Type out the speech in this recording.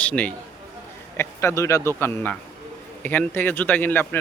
নেই, একটা দুইটা দোকান না। এখান থেকে জুতা কিনলে আপনি।